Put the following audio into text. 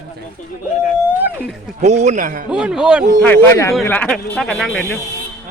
พูนนะฮะ พูนพูน ถ่ายป้ายอย่างนี้ละถ้ากันนั่งเล่นอยู่